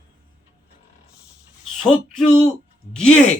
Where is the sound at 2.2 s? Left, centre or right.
Left.